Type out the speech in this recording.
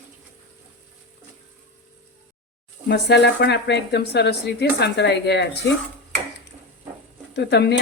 મસાલા પણ આપણે એકદમ સરસ રીતે સંતળાઈ ગયા છે. તો તમને